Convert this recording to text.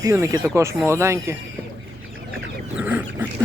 Півники також молоденькі.